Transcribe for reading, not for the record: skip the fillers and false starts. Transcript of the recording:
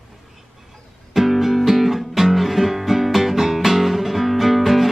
(no speech)